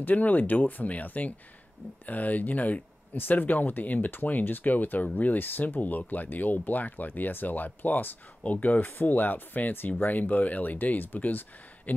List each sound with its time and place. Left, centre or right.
0.0 s speech: left